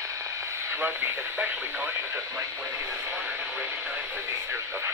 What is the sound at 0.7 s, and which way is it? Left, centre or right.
Speech, right.